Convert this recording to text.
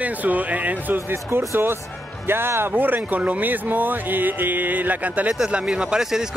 En sus discursos ya aburren con lo mismo y la cantaleta es la misma, parece disco.